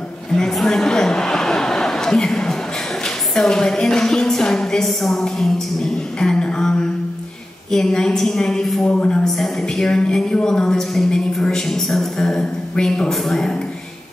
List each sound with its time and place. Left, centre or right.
0.3 s chuckle: centre
3.0 s a woman's voice: centre
8.8 s speech: centre
9.2 s a woman's voice: centre